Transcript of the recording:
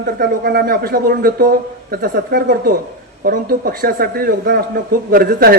तर त्या लोकांना आम्ही ऑफिसला बोलून घेतो, त्याचा सत्कार करतो, परंतु पक्षासाठी योगदान असणं खूप गरजेचं आहे.